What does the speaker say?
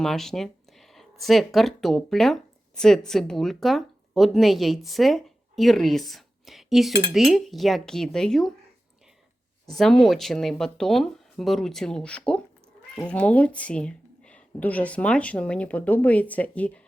Домашнє. Це картопля, це цибулька, одне яйце і рис. І сюди я кидаю замочений батон, беру цілушку в молоці. Дуже смачно, мені подобається і.